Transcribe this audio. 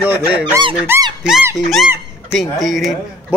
De Belén, tin, tirín, tin, tirín.